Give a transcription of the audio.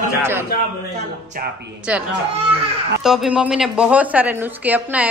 चलो। चाय पिए। चलो। तो अभी मम्मी ने बहुत सारे नुस्खे अपनाए।